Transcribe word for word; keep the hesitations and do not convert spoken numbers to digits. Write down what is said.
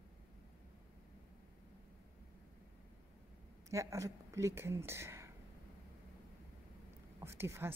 Ja, rückblickend auf die Fassade.